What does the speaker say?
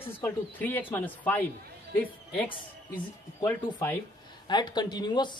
Is equal to 3x minus 5 if x is equal to 5 at continuous।